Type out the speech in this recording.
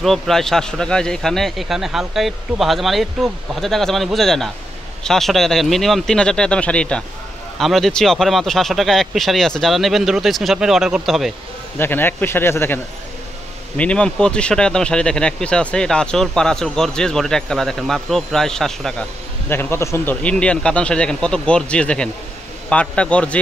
প্রায় 700 টাকা। যে এখানে হালকা একটু ভাজা, মানে একটু ভাজা দেখা যাচ্ছে, মানে বোঝা যায় না। 700 টাকা। দেখেন মিনিমাম 3000 টাকা দামের শাড়ি এটা আমরা দিচ্ছি অফারে মাত্র 700 টাকা। এক পিস শাড়ি আছে, যারা নেবেন দ্রুত স্ক্রিনশট মেরে অর্ডার করতে হবে। দেখেন এক পিস শাড়ি আছে, দেখেন মিনিমাম 2500 টাকা দামের শাড়ি। দেখেন এক পিস আছে, এটা আঁচল, পার আঁচল গর্জিয়াস, বডিটা এক কালার। দেখেন মাত্র প্রায় 700 টাকা। দেখেন কত সুন্দর ইন্ডিয়ান কাতান শাড়ি, দেখেন কত গর্জিয়াস, দেখেন পাটটা গর্জিয়াস।